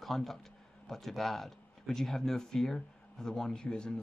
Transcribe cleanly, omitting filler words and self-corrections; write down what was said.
Conduct, but to bad. Would you have no fear of the one who is in